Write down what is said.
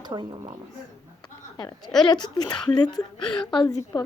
Oynuyorum ama. Evet. Öyle tut bir tableti. Azıcık.